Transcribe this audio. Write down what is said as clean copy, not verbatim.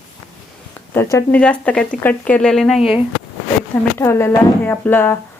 तर चटणी जास्त काही तिखट केलेली नाही आहे. तर इथं मी ठेवलेलं आहे आपला.